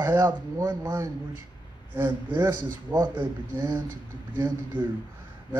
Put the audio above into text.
Have one language, and this is what they began to do.